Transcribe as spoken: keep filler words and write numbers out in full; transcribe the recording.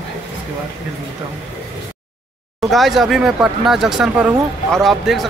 उसके बाद फिर मिलता हूँ। तो गाइस अभी मैं पटना जंक्शन पर हूँ और आप देख सकते।